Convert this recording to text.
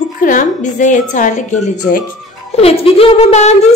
Bu krem bize yeterli gelecek. Evet, videomu beğendiyseniz